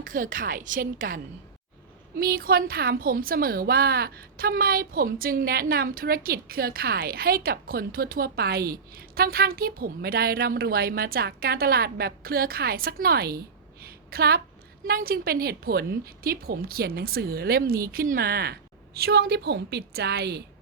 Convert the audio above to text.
เครือข่ายเช่นกัน มีคนถามผมเสมอว่าทำไมผมจึงแนะนำธุรกิจเครือข่ายให้กับคนทั่วๆไป ทั้งๆที่ผมไม่ได้ร่ำรวยมาจากการตลาดแบบเครือข่ายสักหน่อย ครับ นั่นจึงเป็นเหตุผลที่ผมเขียนหนังสือเล่มนี้ขึ้นมา ช่วงที่ผมปิดใจ